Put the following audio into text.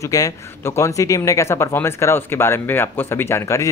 चुके हैं। तो कौन सी टीम ने कैसा परफॉर्मेंस करा उसके बारे में भी आपको सभी जानकारी।